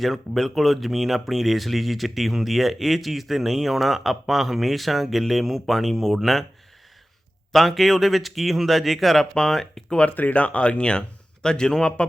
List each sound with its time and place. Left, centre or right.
0.0 s speech: centre
7.5 s speech: centre
9.3 s speech: centre
10.1 s speech: left